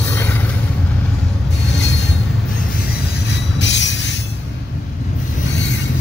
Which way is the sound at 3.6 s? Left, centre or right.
Left.